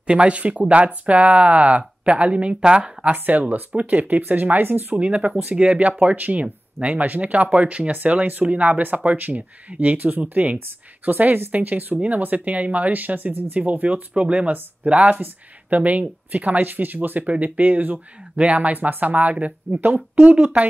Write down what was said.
Tem mais dificuldades para alimentar as células. Por quê? Porque precisa de mais insulina para conseguir abrir a portinha, né? Imagina que é uma portinha, a célula, a insulina abre essa portinha e entra os nutrientes. Se você é resistente à insulina, você tem aí maiores chances de desenvolver outros problemas graves, também fica mais difícil de você perder peso, ganhar mais massa magra. Então tudo está